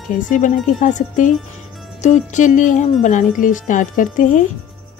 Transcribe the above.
कैसे बना के खा सकते हैं। तो चलिए हम बनाने के लिए स्टार्ट करते हैं।